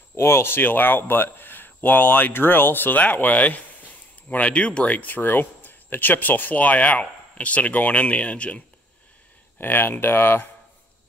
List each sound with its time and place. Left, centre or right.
0.1 s speech: left
9.6 s speech: left